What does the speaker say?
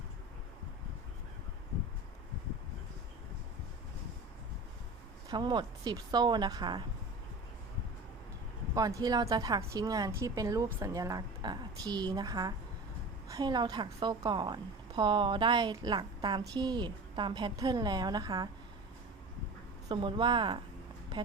ทั้งหมด 10 โซ่นะคะ ก่อนที่เราจะถักชิ้นงานที่เป็นรูปสัญลักษณ์ T นะคะ ให้เราถักโซ่ก่อน พอได้หลักตาม pattern แล้วนะคะ สมมติว่า